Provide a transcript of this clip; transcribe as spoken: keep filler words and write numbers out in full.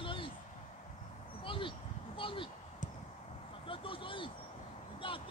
Loïs. Devant lui, devant lui. Chacun touche Loïs. Regarde.